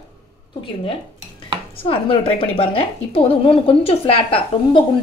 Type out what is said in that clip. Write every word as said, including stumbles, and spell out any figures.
தூக்கிடுங்க. So அந்த மாதிரி try பண்ணி பாருங்கள். இப்போ வந்து இன்னொன்று கொஞ்சம் ஃப்ளாட்டாக ரொம்ப குண்டா.